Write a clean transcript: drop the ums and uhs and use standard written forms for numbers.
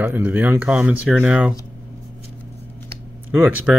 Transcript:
Got into the uncommons here now. Ooh,